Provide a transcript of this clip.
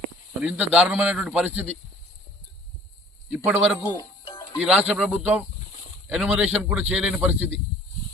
మరి ఇంత దారుణమైనటువంటి పరిస్థితి ఇప్పటి వరకు ఈ రాష్ట్ర ప్రభుత్వం ఎన్యూమరేషన్ కూడా చేయలేని పరిస్థితి.